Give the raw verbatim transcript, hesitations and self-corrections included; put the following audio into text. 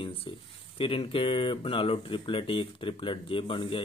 से। फिर इनके बना लो ट्रिपलेट, एक ट्रिपलेट जे बन गया।